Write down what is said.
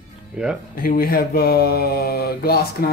Yeah. Here we have glass.